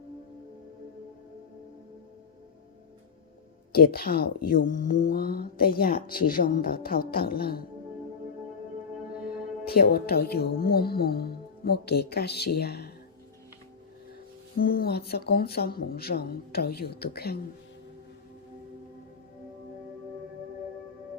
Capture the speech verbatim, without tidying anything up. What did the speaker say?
Chế thảo dù mua tay dạ chỉ rong đào thảo tạo lờ. Thiệu trâu dù mua mông mua kế ca xia. Mua cho công cho mông rong trâu dù tụ khăn.